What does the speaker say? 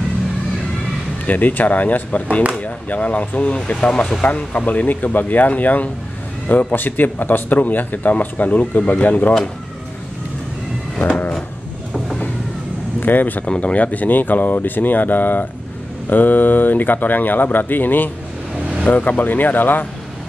Jadi caranya seperti ini ya, jangan langsung kita masukkan kabel ini ke bagian yang positif atau strum ya, kita masukkan dulu ke bagian ground. Nah, oke, bisa teman-teman lihat di sini, kalau di sini ada indikator yang nyala, berarti ini kabel ini adalah